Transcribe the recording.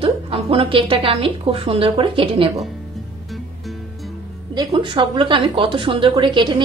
সম্পূর্ণ কেকটাকে আমি খুব সুন্দর করে কেটে নেব। দেখুন সবগুলোকে আমি কত সুন্দর করে কেটে।